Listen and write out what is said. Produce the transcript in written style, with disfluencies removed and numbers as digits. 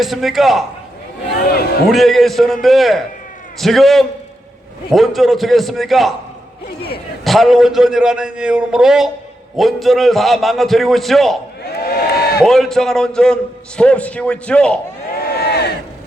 있습니까? 우리에게 있었는데 지금 원전 어떻게 했습니까? 탈원전이라는 이름으로 원전을 다 망가뜨리고 있죠. 멀쩡한 원전 스톱시키고 있죠.